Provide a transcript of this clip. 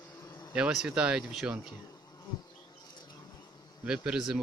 Я вас вітаю, дівчонки. Ви перезимували.